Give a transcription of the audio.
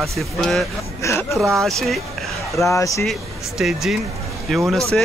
Asif, Rashi, സ്റ്റെജിൻ, Yunus.